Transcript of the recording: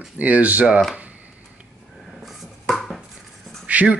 is shoot.